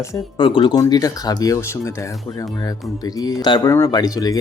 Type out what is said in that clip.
আছে। ওর গ্লুকন-ডিটা খাবিয়ে ওর সঙ্গে দেখা করে আমরা এখন বেরিয়ে তারপরে আমরা বাড়ি চলে গেছি।